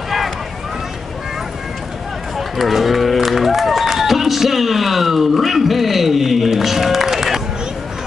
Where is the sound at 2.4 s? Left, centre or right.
Centre.